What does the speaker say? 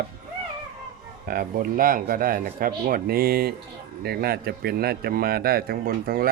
บนล่างก็ได้นะครับ งวดนี้เลขน่าจะเป็นน่าจะมาได้ทั้งบนทั้งล่าง